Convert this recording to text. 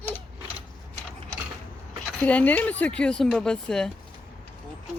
Frenleri mi söküyorsun babası?